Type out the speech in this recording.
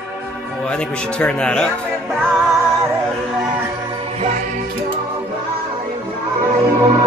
Oh, I think we should turn that up.